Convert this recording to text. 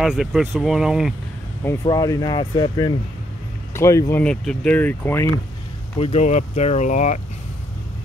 That puts the one on Friday nights up in Cleveland at the Dairy Queen. We go up there a lot.